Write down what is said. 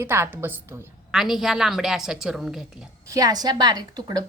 आत बसतोय. आणि ह्या लांबड्या अशा चिरून घेतल्या. ह्या अशा बारीक तुकडं.